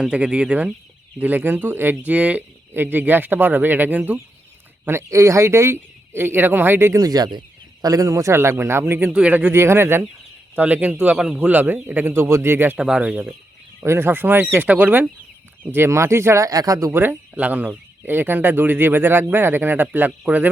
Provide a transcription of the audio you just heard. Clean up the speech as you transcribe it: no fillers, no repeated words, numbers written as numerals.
থেকে দিয়ে দেবেন। দিলে কিন্তু এর যে গ্যাসটা বার হবে, এটা কিন্তু মানে এই হাইটেই, এরকম হাইটেই কিন্তু যাবে। তাহলে কিন্তু মোচড়া লাগবে না। আপনি কিন্তু এটা যদি এখানে দেন তাহলে কিন্তু আপনার ভুল হবে, এটা কিন্তু উপর দিয়ে গ্যাসটা বার হয়ে যাবে। ওই জন্য সবসময় চেষ্টা করবেন যে মাটি ছাড়া এক হাত উপরে লাগানোর। এখানটায় দড়ি দিয়ে বেঁধে রাখবেন আর এখানে একটা প্লাগ করে দেবেন।